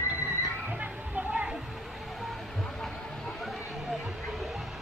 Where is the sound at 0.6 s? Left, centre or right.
Centre.